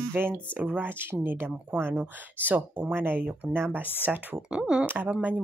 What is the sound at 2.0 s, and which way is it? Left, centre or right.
Speech, right.